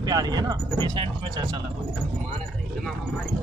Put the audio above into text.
पे आ रही है ना, पेशेंट में चल चला कोई।